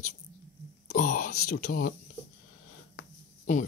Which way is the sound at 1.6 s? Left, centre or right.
Left.